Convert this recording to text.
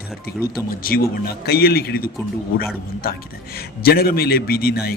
ವಿದ್ಯಾರ್ಥಿಗಳು ತಮ್ಮ ಜೀವವನ್ನು ಕೈಯಲ್ಲಿ ಹಿಡಿದುಕೊಂಡು ಓಡಾಡುವಂತಾಗಿದೆ. ಜನರ ಮೇಲೆ ಬೀದಿ ನಾಯಿ.